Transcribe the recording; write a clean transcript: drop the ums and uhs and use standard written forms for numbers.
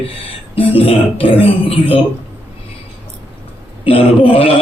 ನನ್ನ ಪ್ರಣಾಮಗಳು. ನಾನು ಬಹಳ.